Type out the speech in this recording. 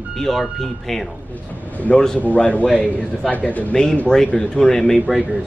BRP panel. It's noticeable right away is the fact that the main breaker, the 200 amp main breaker, is